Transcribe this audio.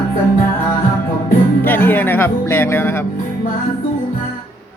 แค่นี้เองนะครับ แรงแล้วนะครับ มาสู้งาน